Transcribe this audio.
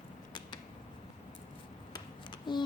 นี่